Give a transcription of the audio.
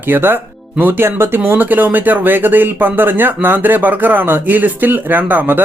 153 kilometre വേഗതയിൽ പന്തെറിഞ്ഞ Nandre ബർഗറാണ് ഈ ലിസ്റ്റിൽ രണ്ടാമത്.